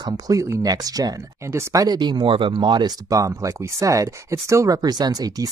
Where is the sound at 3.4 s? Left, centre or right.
Right.